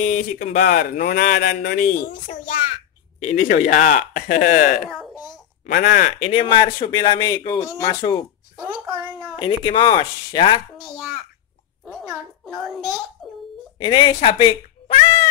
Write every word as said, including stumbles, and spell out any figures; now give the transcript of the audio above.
Si kembar, Nona dan Noni. Ini Soya. Ini Soya. Mana? Ini Marsupilami ikut ini, masuk. Ini Kono. Ini Kimos ya. Ini ya. Ini Noni. Ini Sapik.